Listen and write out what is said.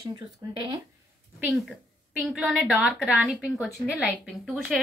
చూసుకుంటే pink, పింక్లోనే dark రాణి pink వచ్చింది, light pink, two shades.